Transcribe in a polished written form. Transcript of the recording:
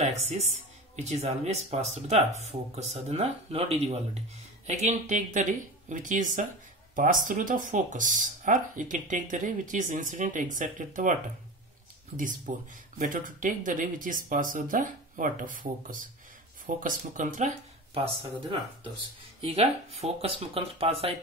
Axis which is always pass through the focus. ಅದನ್ನ ನೋಡಿದೀವಿ already. Again take the ray which is pass through the focus, or you can take the ray which is incident exact at the water. This pole. Better to take the ray which is pass through the water focus. Focus ಮುಖಾಂತರ pass ಆಗೋದನ್ನ ತೋರಿಸು. ಈಗ focus ಮುಖಾಂತರ pass ಆಯ್ತು.